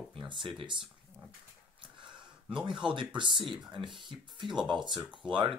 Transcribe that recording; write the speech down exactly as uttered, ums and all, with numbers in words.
European cities. Knowing how they perceive and feel about circularity,